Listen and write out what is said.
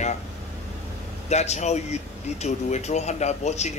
Yeah, that's how you need to do it. Rohan, I'm watching.